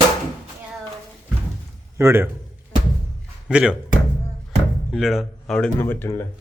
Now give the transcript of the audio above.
ഇവിടെയോ? ഇതിലോ? ഇല്ലടാ, അവിടെ ഒന്നും പറ്റില്ല.